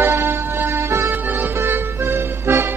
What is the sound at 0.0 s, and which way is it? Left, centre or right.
Music, right.